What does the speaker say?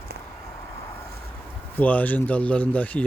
Bu ağacın dallarındaki